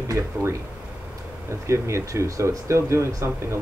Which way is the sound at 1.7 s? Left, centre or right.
Right.